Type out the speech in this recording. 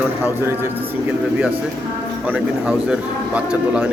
যেমন হাউসের এই যে সিঙ্গেল বেবি আছে, অনেকদিন হাউসের বাচ্চা তোলা হয়নি।